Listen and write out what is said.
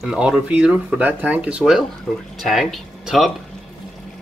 An auto feeder for that tank as well, or tank, tub.